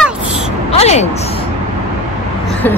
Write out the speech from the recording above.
Orange.